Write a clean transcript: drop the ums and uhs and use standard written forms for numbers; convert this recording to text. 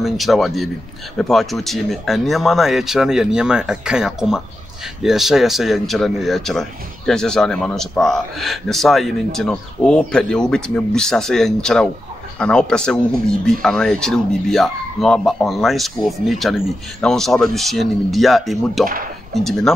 Menkyerɛ wo adeɛ bi. Mepa wo tie me. Nneɛma no a yɛkyerɛ no yɛ nneɛma a ɛka yɛn akoma. Deɛ yɛhyɛ yɛ sɛ yɛnkyerɛ no yɛkyerɛ. Yɛnhyɛ saa nneɛma no nso paa. Ne saa yi no nti no, wopɛ deɛ wobɛtumi abusa sɛ yɛnkyerɛ wo, anaa wopɛ sɛ wohu biribi anaa yɛkyerɛ wo biribi a, na waba Online School of Nature no bi na wo nso aba bɛsua nimdeɛ a ɛmu dɔ. Nti me.